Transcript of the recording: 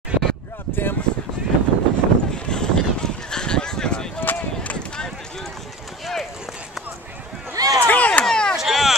You're up, Tim.